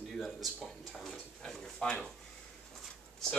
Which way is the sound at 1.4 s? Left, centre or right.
Centre.